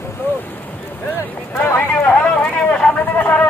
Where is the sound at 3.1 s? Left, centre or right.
Left.